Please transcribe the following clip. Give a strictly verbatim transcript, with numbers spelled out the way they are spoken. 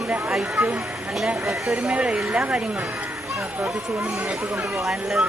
ഐക്യവും നല്ല ഒത്തൊരുമയോടെ എല്ലാ കാര്യങ്ങളും പ്രവർത്തിച്ചുകൊണ്ട് മുന്നോട്ട് കൊണ്ടുപോകാനുള്ള.